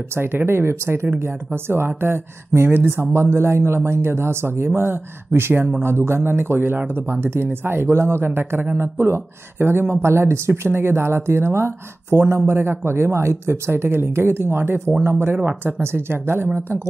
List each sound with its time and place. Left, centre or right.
0.1 s speech: right
15.3 s speech: right
15.8 s speech: right